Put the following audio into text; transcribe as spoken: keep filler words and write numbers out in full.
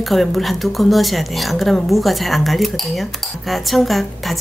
컵에 물 한 두 컵 넣으셔야 돼요. 안 그러면 무가 잘 안 갈리거든요. 아까 청각 다.